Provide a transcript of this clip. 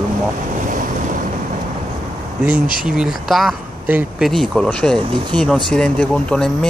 L'inciviltà e il pericolo, cioè di chi non si rende conto nemmeno.